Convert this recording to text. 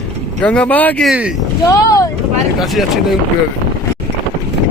গঙ্গা মা কি কাছে যাচ্ছি, দেখুন কিভাবে।